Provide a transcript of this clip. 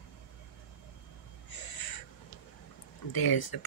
There's the